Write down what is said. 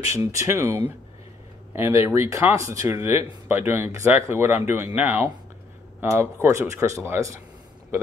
Egyptian tomb, and they reconstituted it by doing exactly what I'm doing now. Of course, it was crystallized, but